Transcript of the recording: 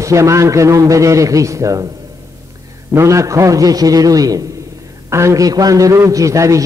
Possiamo anche non vedere Cristo, non accorgerci di Lui, anche quando Lui ci sta vicino.